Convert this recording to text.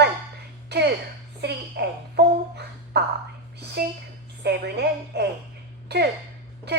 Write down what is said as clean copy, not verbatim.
1, 2, 3 and 4, 5, 6, 7 and 8, 2, 2.